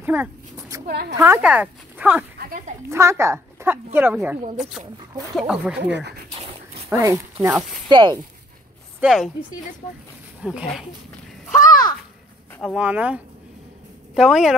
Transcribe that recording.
Come here. Tonka. Tonka, get over here. You want this one? Get over here. Okay, now stay. Stay. You see this one? Okay. Ha! Alana, throwing it.